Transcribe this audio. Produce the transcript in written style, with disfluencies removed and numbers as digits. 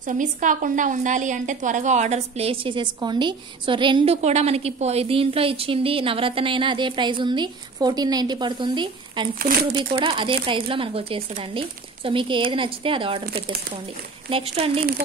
So miss కాకుండా ఉండాలి అంటే త్వరగా ఆర్డర్స్ ప్లేస్ చేసేసుకోండి. సో రెండు కూడా మనకి దీంట్లో ఇచ్చింది నవరత్న అయినా అదే ప్రైస్ ఉంది, 1490 పడుతుంది. And full ruby కూడా అదే ప్రైస్లో మనకు వచ్చేస్తుందండి. సో మీకు ఏది నచ్చితే అది ఆర్డర్ పెట్టేసుకోండి. నెక్స్ట్ అండి ఇంకో.